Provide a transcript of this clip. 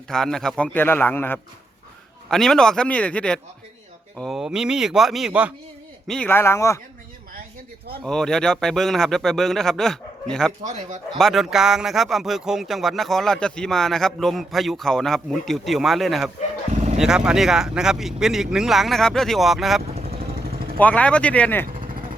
ฐานนะครับ ของแต่ละหลังนะครับ อันนี้มันออกซ้ำนี่เลยที่เด็ด โอ้มีอีกบ่มีอีกบ่ มีอีกหลายหลังบ่ โอ้เดี๋ยวไปเบิ้งนะครับเดี๋ยวไปเบิ้งนะครับเด้อนี่ครับ บ้านดอนกลางนะครับอำเภอคงจังหวัดนครราชสีมานะครับลมพายุเข่านะครับหมุนติวติวๆมาเลยนะครับ นี่ครับอันนี้ก็นะครับอีกเป็นอีกหนึ่งหลังนะครับเด้อที่ออกนะครับ ออกหลายประเทศเด่นเนี่ย